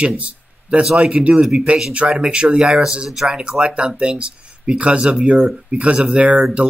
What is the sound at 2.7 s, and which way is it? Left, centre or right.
Speech, centre.